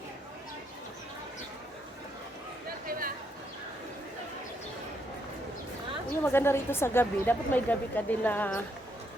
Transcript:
Yung maganda rito sa gabi. Dapat may gabi ka din na.